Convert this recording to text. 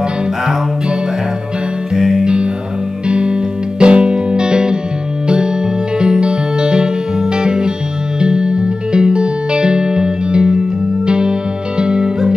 Bound for the happy land of Canaan.